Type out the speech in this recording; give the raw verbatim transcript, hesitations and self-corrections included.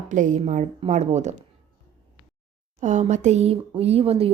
Apply ಮಾಡಿ ಮಾಡ್ಬೋದು. ಮತ್ತು ಈ ಈ ಒಂದು.